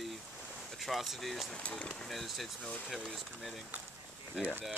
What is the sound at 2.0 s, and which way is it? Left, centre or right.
Speech, centre.